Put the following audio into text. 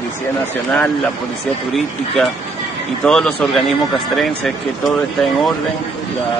Policía Nacional, la Policía Turística y todos los organismos castrenses, que todo está en orden. La